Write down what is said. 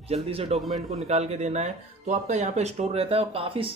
जल्दी से डॉक्यूमेंट को निकाल के देना है, तो आपका यहाँ पे स्टोर रहता है और काफ़ी।